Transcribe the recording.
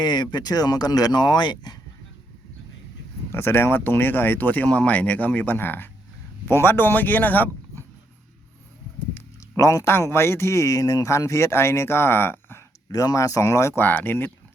Pressure มันก็เหลือน้อย ก็แสดงว่าตรงนี้ก็ไอตัวที่เอามาใหม่เนี่ยก็มีปัญหา ผมวัดดูเมื่อกี้นะครับ ลองตั้งไว้ที่ 1,000 psi เนี่ยก็เหลือมา 200 กว่านิดๆ